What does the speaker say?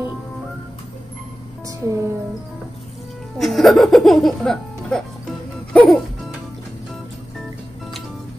2, 1.